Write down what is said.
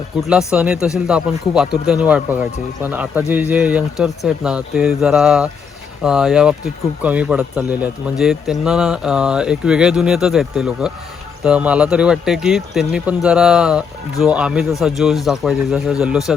कुठला सण येत असेल तर आपण खूप आतुरतेने वाट बघायची, पण आता जे जे यंगस्टर्स आहेत ना, ते जरा या बाबतीत खूप कमी पडत चाललेले आहेत. म्हणजे त्यांना ना एक वेगळ्या दुनियेतच आहेत ते लोक. तर मला तरी वाटते की त्यांनी पण जरा जो आम्ही जसा जोश दाखवायचे, जसं जल्लोषात.